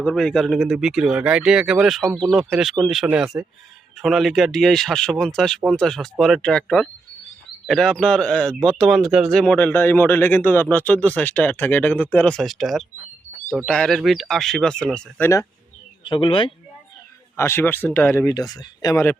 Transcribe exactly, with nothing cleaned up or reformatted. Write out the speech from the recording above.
করবে, এই কারণে কিন্তু বিক্রি করে। গাড়িটি একেবারে সম্পূর্ণ ফ্রেশ কন্ডিশনে আছে। সোনালিকা ডিআই সাতশো পঞ্চাশ, পঞ্চাশ হর্স পাওয়ারের ট্র্যাক্টর। এটা আপনার বর্তমানকার যে মডেলটা, এই মডেলে কিন্তু আপনার চোদ্দো সাইজ টায়ার থাকে, এটা কিন্তু তেরো সাইজ টায়ার। তো টায়ারের বিট আশি পার্সেন্ট আছে, তাই না সকল ভাই? আশি পার্সেন্ট টায়ারের বিট আছে, এমআরএফ।